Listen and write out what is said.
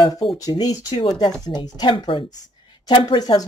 Fortune. These two are destinies. Temperance. Temperance has